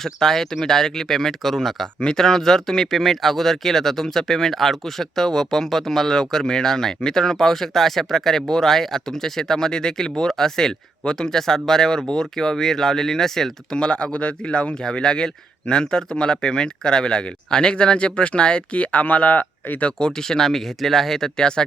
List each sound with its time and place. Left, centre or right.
0.0 s speech: centre
13.7 s speech: left
20.0 s speech: centre